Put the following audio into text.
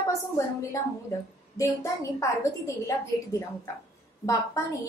पासून बनवलेला मोदक देवतांनी पार्वती देवीला भेट दिला होता. बाप्पाने.